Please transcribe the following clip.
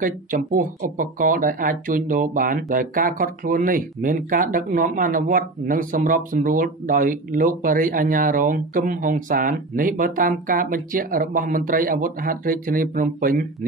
កិច្ចចំពោះឧបករណ៍ដែលអាចជួញដូរបាន ដោយការឃាត់ខ្លួននេះមានការដឹកនាំអនុវត្តនិងសម្របសម្រួលដោយលោកព្រះរាជអាជ្ញារង កឹម ហុងសាន នេះបើតាមការបញ្ជាក់របស់មន្ត្រីអាវុធហត្ថរាជធានីភ្នំពេញ។